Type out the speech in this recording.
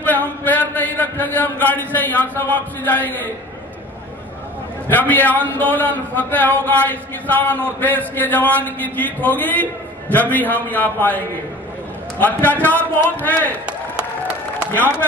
पे हम पैर नहीं रखेंगे, हम गाड़ी से यहां से वापसी जाएंगे। जब ये आंदोलन फतेह होगा, इस किसान और देश के जवान की जीत होगी, जब भी हम यहां पाएंगे। अत्याचार बहुत है यहाँ पे।